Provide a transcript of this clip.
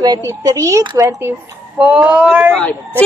23, 24,